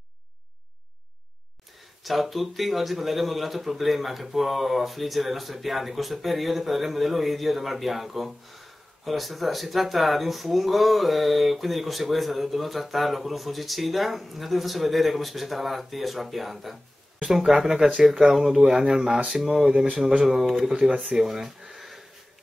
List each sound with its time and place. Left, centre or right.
2.0 s speech: centre
17.4 s speech: right
20.2 s speech: centre
21.1 s a sound: centre